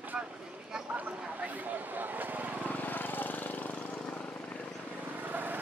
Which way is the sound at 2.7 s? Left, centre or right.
Left.